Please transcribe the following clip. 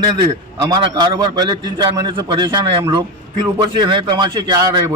दे। हमारा कारोबार पहले 3-4 महीने से परेशान है हम लोग, फिर ऊपर से नए तमाशे क्या आ रहे।